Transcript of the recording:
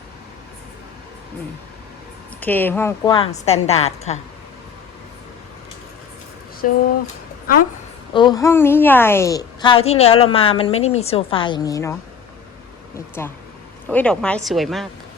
โอเค ห้องกว้าง standard ค่ะ so เอ้าโอ้ห้องนี้ใหญ่ คราวที่แล้วเรามามันไม่ได้มีโซฟาอย่างนี้เนาะนี่จ้ะโอ้ยดอกไม้สวยมาก